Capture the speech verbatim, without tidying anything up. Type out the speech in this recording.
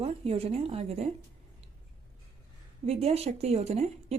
ಯೋಜನೆ ಆಗಿದೆ. ವಿದ್ಯಾಶಕ್ತಿ ಯೋಜನೆ.